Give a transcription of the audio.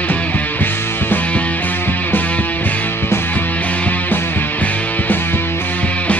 (no speech)